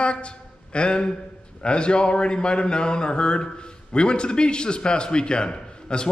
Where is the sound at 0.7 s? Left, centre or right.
Left.